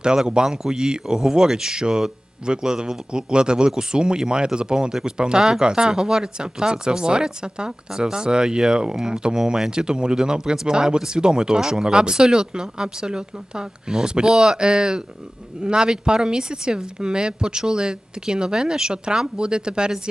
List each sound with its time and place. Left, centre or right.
0.3 s speech: centre